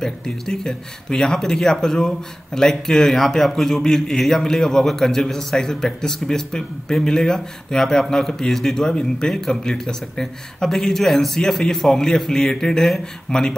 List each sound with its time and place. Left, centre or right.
0.0 s speech: centre